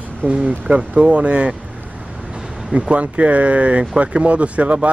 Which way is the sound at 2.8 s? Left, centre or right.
Right.